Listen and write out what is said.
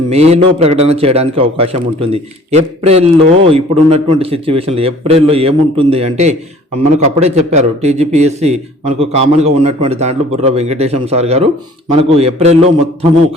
మేలో ప్రకటన చేయడానికి అవకాశం ఉంటుంది. ఏప్రిల్లో ఇప్పుడున్నటువంటి సిచ్యువేషన్లో ఏప్రిల్లో ఏముంటుంది అంటే మనకు అప్పుడే చెప్పారు టీజీపీఎస్సి మనకు కామన్గా ఉన్నటువంటి దాంట్లో బుర్ర వెంకటేశం సార్ గారు మనకు ఏప్రిల్లో మొత్తము.